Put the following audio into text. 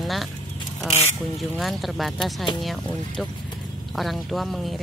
Kunjungan terbatas hanya untuk orang tua mengirim.